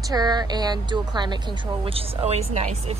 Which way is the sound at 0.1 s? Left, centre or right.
Centre.